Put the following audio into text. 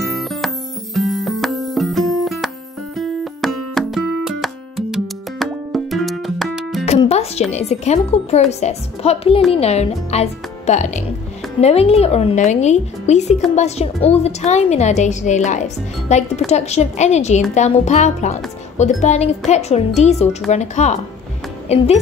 Combustion is a chemical process popularly known as burning. Knowingly or unknowingly, we see combustion all the time in our day-to-day lives, like the production of energy in thermal power plants or the burning of petrol and diesel to run a car. In this